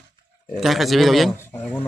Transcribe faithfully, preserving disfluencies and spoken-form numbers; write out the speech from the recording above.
¿Te han recibido bien? Algunos.